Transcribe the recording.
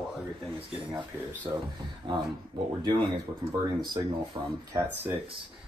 Everything is getting up here. So what we're doing is we're converting the signal from Cat6.